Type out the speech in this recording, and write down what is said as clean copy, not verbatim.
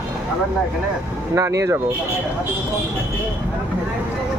না, নিয়ে যাবো।